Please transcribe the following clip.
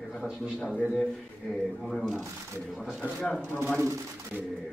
形にした上で、このような、私たちがこの場に、